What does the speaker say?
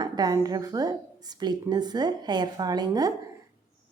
Dandruff, splitness, hair falling.